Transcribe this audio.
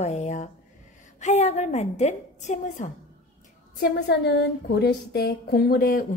거예요. 화약을 만든 최무선. 최무선은 고려시대 곡물의